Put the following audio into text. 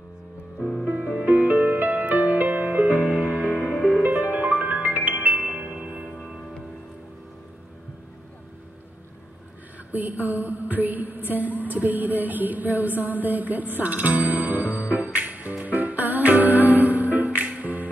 We all pretend to be the heroes on the good side. Oh.